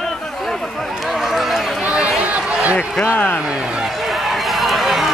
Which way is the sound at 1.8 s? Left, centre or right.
Centre.